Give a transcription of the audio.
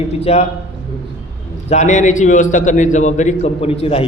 तिच्या जाण्यायेण्याची व्यवस्था करण्याची जबाबदारी कंपनीची राहील.